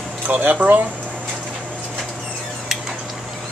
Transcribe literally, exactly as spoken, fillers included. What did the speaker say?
It's called Aperol.